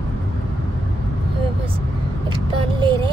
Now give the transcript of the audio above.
हमें बस एक टर्न ले रहे हैं।